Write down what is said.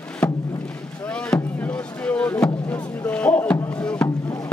자, 일어나실게요. 고맙습니다.